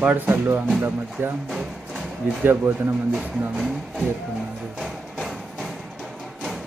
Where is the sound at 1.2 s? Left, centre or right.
Right.